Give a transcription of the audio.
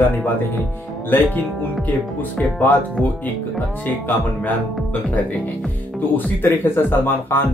निभाते हैं, लेकिन उनके उसके बाद वो एक अच्छे कॉमन मैन बन रहते हैं। तो उसी तरीके से सलमान खान।